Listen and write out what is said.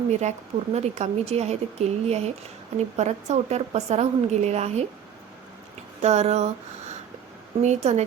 मी rack पूर्ण रिकामी जी आहे ते केलेली आहे आणि बराचसा ओट्यावर पसारा होऊन गेलेला आहे. तर मी चण्याची.